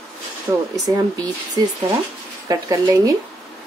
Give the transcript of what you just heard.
तो इसे हम बीच से इस तरह कट कर लेंगे।